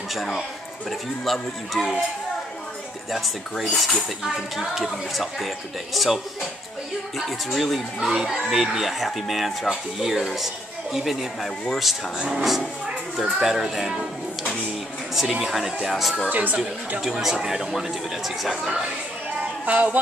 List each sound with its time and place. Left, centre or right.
0.1 s speech: centre
3.1 s speech: centre
8.1 s speech: centre
12.2 s speech: centre
13.2 s speech: centre
15.1 s speech: centre
16.3 s speech: right
17.0 s speech: centre
19.6 s speech: right